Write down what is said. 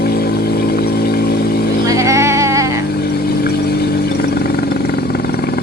ถึงแล้ว